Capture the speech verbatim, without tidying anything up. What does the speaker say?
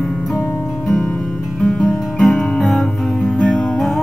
In every